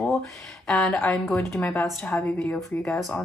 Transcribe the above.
And I'm going to do my best to have a video for you guys on